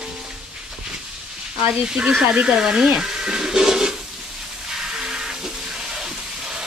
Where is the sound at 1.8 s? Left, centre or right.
Centre.